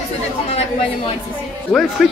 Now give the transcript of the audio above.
Vous souhaitez prendre un accompagnement avec ceci? Ouais, frites.